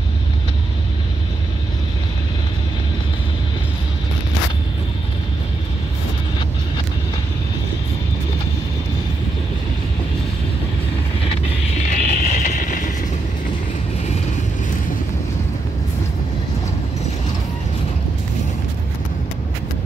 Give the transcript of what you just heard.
(no speech)